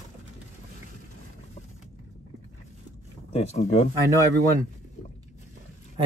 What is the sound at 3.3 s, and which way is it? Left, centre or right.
Speech, left.